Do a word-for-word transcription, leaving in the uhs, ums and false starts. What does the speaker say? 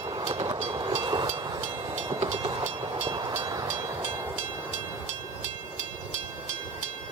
(no speech)